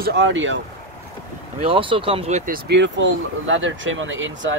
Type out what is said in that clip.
Audio. And it also comes with this beautiful leather trim on the inside.